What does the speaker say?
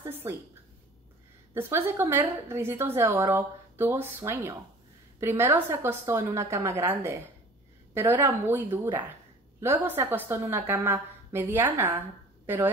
Asleep. Después de comer Ricitos de Oro, tuvo sueño. Primero se acostó en una cama grande, pero era muy dura. Luego se acostó en una cama mediana, pero